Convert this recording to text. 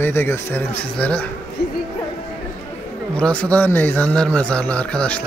Burayı da göstereyim sizlere. Burası da Neyzenler Mezarlığı arkadaşlar.